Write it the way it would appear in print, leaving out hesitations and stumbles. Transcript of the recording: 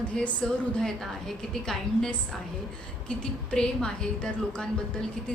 सहृदयता आहे, किती काइंडनेस आहे, किती प्रेम आहे इतर लोकांबद्दल, किती.